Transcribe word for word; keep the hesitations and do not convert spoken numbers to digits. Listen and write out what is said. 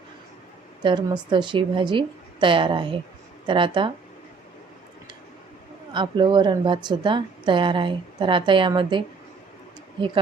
तर मस्त अशी भाजी तयार आहे. तर आता आपलं वरण भातसुद्धा तयार आहे. तर आता यामध्ये हे का.